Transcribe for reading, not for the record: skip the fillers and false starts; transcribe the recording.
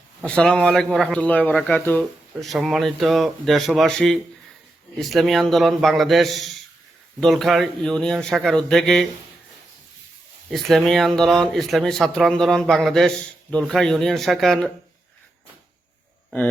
আসসালামু আলাইকুম রহমতুল্লাহ বরাকাতু। সম্মানিত দেশবাসী, ইসলামী আন্দোলন বাংলাদেশ দোলখার ইউনিয়ন শাখার উদ্যোগে ইসলামী আন্দোলন, ইসলামী ছাত্র আন্দোলন বাংলাদেশ দোলখা ইউনিয়ন শাখার।